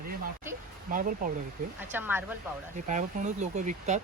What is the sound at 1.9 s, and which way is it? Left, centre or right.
Speech, centre.